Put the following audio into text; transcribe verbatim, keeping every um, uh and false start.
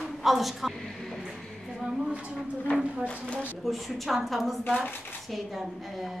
Alışkan. Devamı çantadan parçalar. Bu şu çantamız da şeyden e,